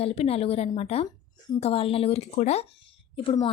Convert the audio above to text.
కలిపి నలుగురు అనమాట. ఇంకా వాళ్ళ నలుగురికి కూడా ఇప్పుడు.